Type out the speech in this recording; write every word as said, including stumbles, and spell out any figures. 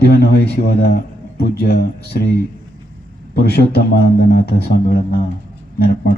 ಜೀವನ ವಹಿಸಿ ಹೋದ ಪೂಜ್ಯ ಶ್ರೀ ಪುರುಷೋತ್ತಮಾನಂದನಾಥ ಸ್ವಾಮಿಗಳನ್ನು ನೆನಪು.